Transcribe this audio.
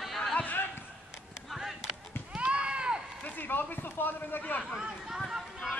Sissi, warum bist du vorne, wenn der Georg durchgeht?